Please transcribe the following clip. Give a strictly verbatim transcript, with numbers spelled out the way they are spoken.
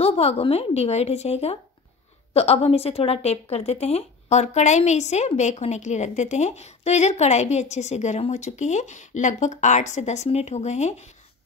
दो भागों में डिवाइड हो जाएगा। तो अब हम इसे थोड़ा टेप कर देते हैं और कढ़ाई में इसे बेक होने के लिए रख देते हैं। तो इधर कढ़ाई भी अच्छे से गर्म हो चुकी है, लगभग आठ से दस मिनट हो गए हैं।